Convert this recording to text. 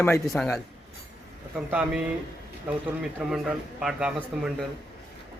माहिती सांगाल? प्रथमतः आम्ही नवतरुण मित्रमंडळ, पाट ग्रामस्थ मंडळ.